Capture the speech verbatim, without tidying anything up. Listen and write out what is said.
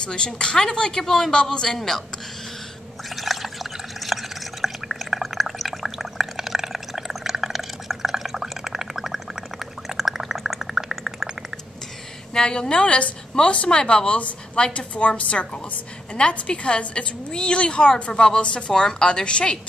Solution, kind of like you're blowing bubbles in milk. Now you'll notice most of my bubbles like to form circles, and that's because it's really hard for bubbles to form other shapes.